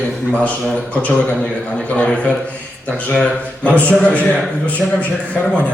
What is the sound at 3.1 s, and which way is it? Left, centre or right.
A man's voice, centre.